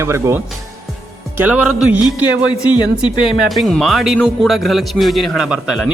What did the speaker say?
ಕೆಲವರದ್ದು eKYC NCPI mapping ಮಾಡಿನೂ ಕೂಡ ಗೃಹಲಕ್ಷ್ಮಿ ಯೋಜನೆ ಹಣ ಬರ್ತಾ ಇಲ್ಲ.